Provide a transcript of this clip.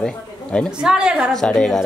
होइन, 11:30।